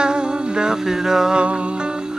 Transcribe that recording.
Of it all.